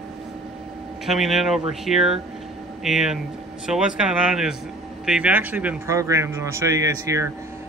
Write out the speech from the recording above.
Coming in over here, and so what's going on is they've actually been programmed, and I'll show you guys here.